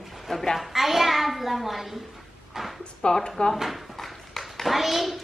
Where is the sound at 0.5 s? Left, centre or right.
Centre.